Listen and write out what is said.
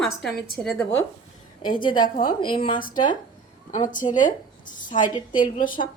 মাছটা আমি ছেড়ে দেবো। এই যে দেখো, এই মাছটা আমার ছেলে সাইডের তেলগুলো সব।